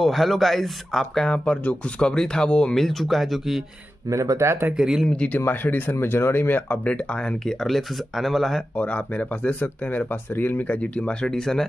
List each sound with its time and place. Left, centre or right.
0.0 s speech: centre
1.4 s speech: left
2.8 s speech: centre
4.1 s speech: right
4.7 s speech: centre
5.0 s speech: centre
5.5 s speech: left
6.9 s speech: centre
7.6 s speech: centre
8.7 s speech: left